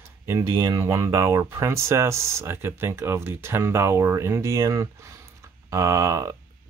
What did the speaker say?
Indian $1 Princess. I could think of the $10 Indian.